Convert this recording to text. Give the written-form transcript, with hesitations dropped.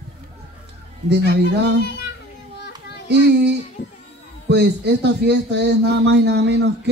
De Navidad. Y pues esta fiesta es nada más y nada menos que